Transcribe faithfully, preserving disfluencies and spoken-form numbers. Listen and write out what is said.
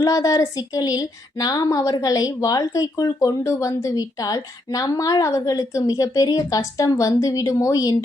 பொருளாதார சிக்கலில் நாம் அவர்களை வாழ்க்கைக்குள் கொண்டு வந்து விட்டால் நம்மால் அவர்களுக்கு மிகப்பெரிய கஷ்டம் வந்துவிடுமோ என்று.